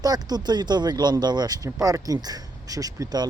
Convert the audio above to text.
Tak tutaj to wygląda właśnie, parking przy szpitalu.